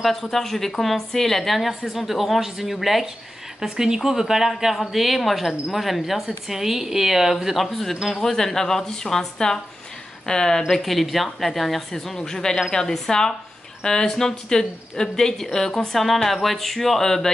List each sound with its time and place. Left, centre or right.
0.0 s a woman's voice: centre
7.6 s a woman's voice: centre
10.7 s a woman's voice: centre
12.2 s a woman's voice: centre